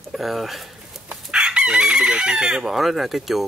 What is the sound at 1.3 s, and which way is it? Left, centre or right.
Chicken, centre.